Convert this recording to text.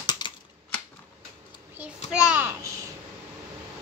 He Flash.